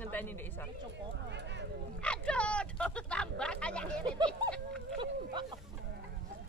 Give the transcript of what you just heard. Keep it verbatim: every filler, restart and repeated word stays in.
Ngenteni ndek isor. Aduh, tambah kayak ini.